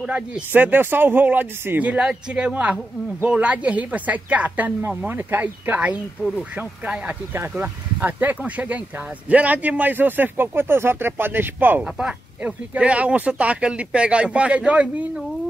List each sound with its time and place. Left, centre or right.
0.5 s speech: right
1.9 s speech: centre
11.8 s speech: centre